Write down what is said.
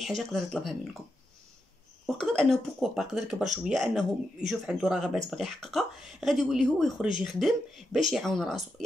حاجة يقدر يطلبها منكم. وقدر انه pourquoi pas يقدر يكبر شوية، انه يشوف عنده رغبات باغي يحققها، غادي يولي هو يخرج يخدم باش يعاون راسو.